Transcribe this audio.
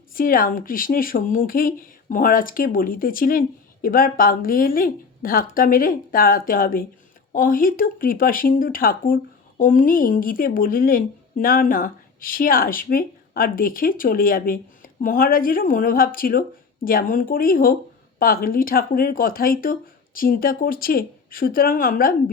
শ্রীরামকৃষ্ণের সম্মুখেই মহারাজকে বলিতেছিলেন, এবার পাগলি এলে ধাক্কা মেরে তাড়াতে হবে। অহেতুক কৃপাসিন্ধু ঠাকুর অমনি ইঙ্গিতে বলিলেন, না না, সে আসবে আর দেখে চলে যাবে। মহারাজেরও মনোভাব ছিল, যেমন করেই হোক পাগলি ঠাকুরের কথাই তো চিন্তা করছে, সুতরাং আমরা।